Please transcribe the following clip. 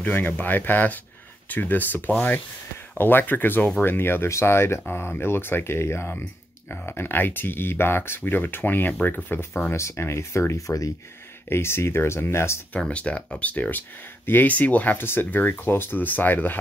Doing a bypass to this supply. Electric is over in the other side. It looks like an ITE box. We do have a 20 amp breaker for the furnace and a 30 for the AC. There is a Nest thermostat upstairs. The AC will have to sit very close to the side of the house.